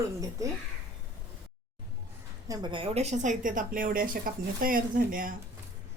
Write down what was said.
घेते. हे बघा, एवढ्याशा साहित्यात आपल्या एवढ्या अशा कापण्या तयार झाल्या.